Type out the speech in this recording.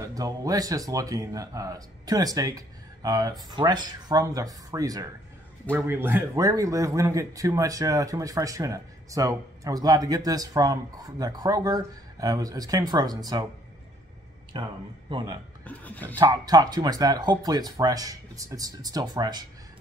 Delicious looking tuna steak, fresh from the freezer. Where we live, we don't get too much fresh tuna. So I was glad to get this from the Kroger. It came frozen, so I don't want to talk too much that. Hopefully it's fresh. It's still fresh.